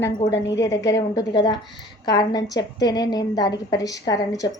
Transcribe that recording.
కూడా నీదే దగ్గరే ఉంటుంది కదా. కారణం చెప్తేనే నేను దానికి పరిష్కారాన్ని చెప్తాను.